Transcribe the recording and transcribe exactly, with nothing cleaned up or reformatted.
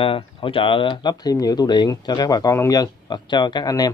Hỗ trợ lắp thêm nhiều tụ điện cho các bà con nông dân hoặc cho các anh em.